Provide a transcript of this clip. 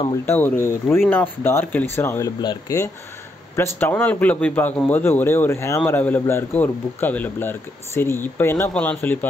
நம்மள்ட்ட ஒரு ruin of dark எலிக்சரும் அவைலபிளாக இருக்குது. ப்ளஸ் டவுன் ஹால்குள்ளே போய் பார்க்கும்போது ஒரே ஒரு ஹேமர் அவைலபிளாக இருக்குது, ஒரு புக் அவைலபிளாக இருக்குது. சரி, இப்போ என்ன பண்ணலாம்னு சொல்லி.